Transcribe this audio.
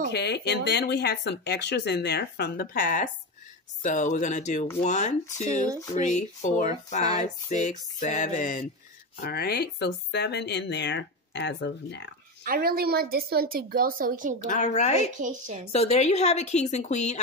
Okay, and then we had some extras in there from the past. So we're going to do 1, 2, 3, 4, 5, 6, 7. All right, so 7 in there as of now. I really want this one to grow so we can go on vacation. So there you have it, Kings and Queen.